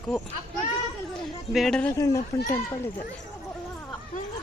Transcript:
ಬೇಡರ ಕಣ್ಣಪ್ಪನ temple ಇದೆ.